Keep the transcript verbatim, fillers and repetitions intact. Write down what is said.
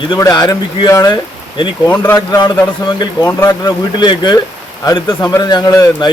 ഇതിവിടെ ആരംഭിക്കുകയാണ്. ഇനി കോൺട്രാക്ടറാണ് തടസ്സമെങ്കിൽ കോൺട്രാക്ടറുടെ വീട്ടിലേക്ക് അടുത്ത സമരം ഞങ്ങൾ.